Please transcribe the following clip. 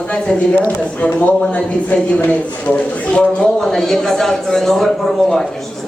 Ця ділянка сформована під садівництво. Сформована, є кадастровий номер формування.